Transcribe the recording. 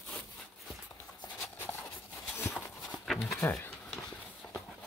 Okay.